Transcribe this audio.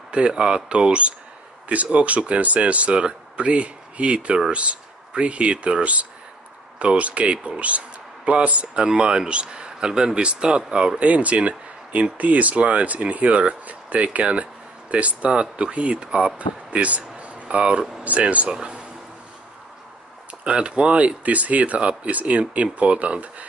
They are those, this oxygen sensor preheaters, those cables, plus and minus. And when we start our engine, in these lines in here, they start to heat up this our sensor. And why this heat up is important?